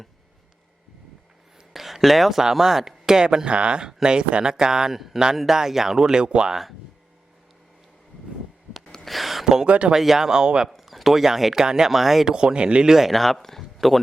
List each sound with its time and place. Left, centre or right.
1.7 s speech: centre; by 6.5 s right
9.0 s a sound: centre
9.6 s speech: right
9.9 s speech: centre
10.7 s speech: centre
12.3 s speech: right
12.9 s speech: centre